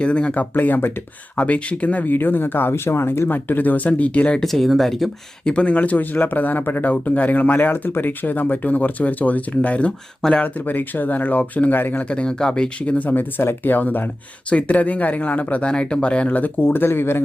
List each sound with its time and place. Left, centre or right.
0.0 s speech: left
0.5 s speech: left
1.4 s speech: left
2.1 s speech: left
3.2 s speech: left
4.4 s speech: centre
5.5 s speech: left
10.4 s speech: left
12.0 s speech: left
13.1 s speech: left
15.7 s speech: centre
16.6 s speech: left